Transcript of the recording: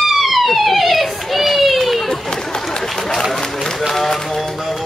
Sì! Piano piano.